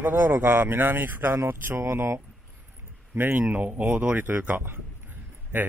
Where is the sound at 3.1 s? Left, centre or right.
Right.